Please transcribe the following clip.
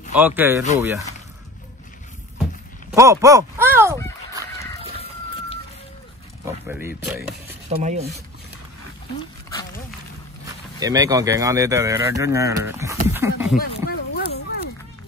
Ok, rubia. Po, po. Oh. Papelito ahí. Toma yo. Dime con quién anda y te diré quién eres. Huevo, huevo, huevo, huevo.